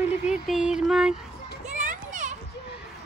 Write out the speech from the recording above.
Böyle bir değirmen.